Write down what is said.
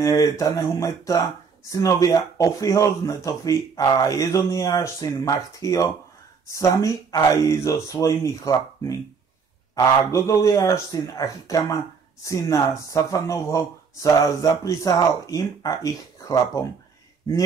Tanehumeta, synovia Ofiho z Netofy a Jezoniáš syn Machthiho, sami aj so svojimi chlapmi. A Godoliáš syn Achikama, syna Safanovho, sa zaprisahal im a ich chlapom.